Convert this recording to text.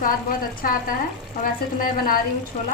स्वाद बहुत अच्छा आता है। और वैसे तो मैं बना रही हूँ छोला।